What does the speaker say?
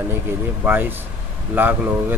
के लिए 22 लाख लोगों के।